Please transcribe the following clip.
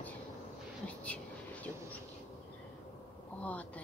Эти ушки.